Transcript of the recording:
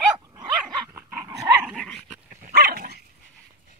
(no speech)